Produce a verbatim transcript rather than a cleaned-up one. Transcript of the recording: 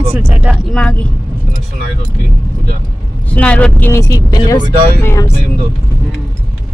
ꯁꯤꯜꯆꯔꯗ ꯏꯃꯥꯒꯤ। ꯁꯨꯅꯥꯏ ꯔꯣꯗꯀꯤ ꯄꯨꯖꯥ। ꯁꯨꯅꯥꯏ ꯔꯣꯗꯀꯤꯅꯤ ꯁꯤ ꯄꯦꯟꯗꯦꯜ ꯃꯌꯥꯝꯁꯦ। ꯃꯌꯨꯝꯗꯣ।